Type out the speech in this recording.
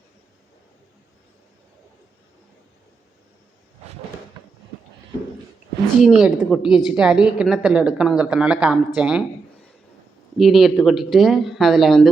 ஜீனி எடுத்து கொட்டி வச்சுட்டு அதே கிண்ணத்தில் எடுக்கணுங்கிறதுனால காமிச்சேன். ஜீனி எடுத்து கொட்டிட்டு அதில் வந்து.